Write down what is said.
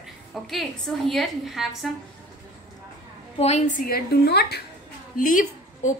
Okay, so here you have some points here. Do not leave open.